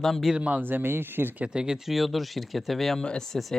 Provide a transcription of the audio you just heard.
Bir malzemeyi şirkete getiriyordur. Şirkete veya müesseseye.